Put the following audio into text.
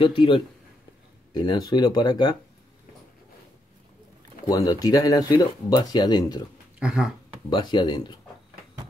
Yo tiro el anzuelo para acá. Cuando tirás el anzuelo va hacia adentro. Ajá. Va hacia adentro.